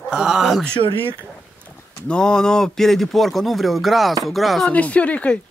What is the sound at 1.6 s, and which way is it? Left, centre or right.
Speech, centre.